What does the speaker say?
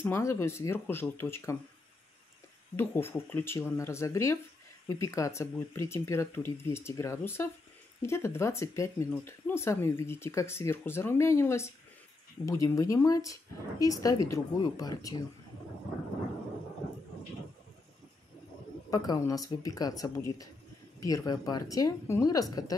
Смазываю сверху желточком. Духовку включила на разогрев. Выпекаться будет при температуре 200 градусов где-то 25 минут. Ну, сами увидите, как сверху зарумянилось. Будем вынимать и ставить другую партию. Пока у нас выпекаться будет первая партия, мы раскатаем.